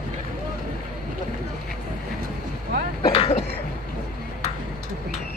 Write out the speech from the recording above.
What?